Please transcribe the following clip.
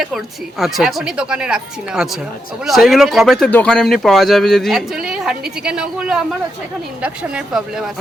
করছি। আচ্ছা। এখনই দোকানে রাখছি না। আচ্ছা, সেইগুলো কবে তো দোকানে এমনি পাওয়া যাবে যদি? অ্যাকচুয়ালি হান্ডি চিকেন ওগুলো আমার হচ্ছে এখানে ইন্ডাকশনের প্রবলেম আছে।